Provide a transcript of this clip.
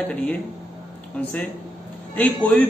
करिए उनसे। देखिए, कोई भी।